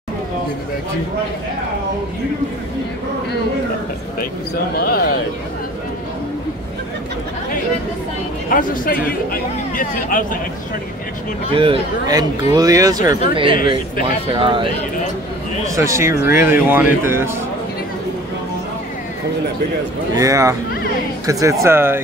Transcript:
Give it back to you. Thank you so much. Hey, I was just saying, I was like, I was trying to get the extra one. Dude, and Ghoulia's her favorite Monster High. You know? Yeah. So she really wanted this. Comes in that big ass box. Yeah, because it's